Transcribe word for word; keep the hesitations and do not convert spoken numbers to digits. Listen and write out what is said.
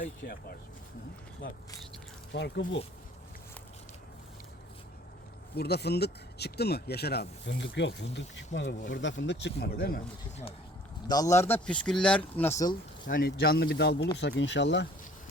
Şey yaparsın. Bak farkı bu. Burada fındık çıktı mı Yaşar abi? Fındık yok, fındık çıkmadı bu. Burada fındık çıkmadı değil mi? Fındık çıkmadı. Dallarda püsküller nasıl? Yani canlı bir dal bulursak inşallah.